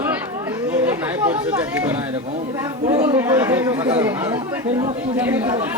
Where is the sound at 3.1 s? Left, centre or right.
Centre.